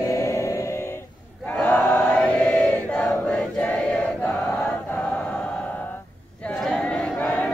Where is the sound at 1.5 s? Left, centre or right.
Centre.